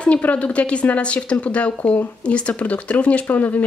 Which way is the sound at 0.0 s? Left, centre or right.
Left.